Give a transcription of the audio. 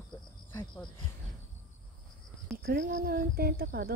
最高です。車の運転とかはど